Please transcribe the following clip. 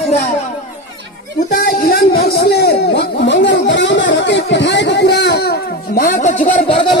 कुरा, उता इलन मस्कले मंगल ग्रहमा रकेट पठाएको कुरा, मार्क जुकरबर्गले।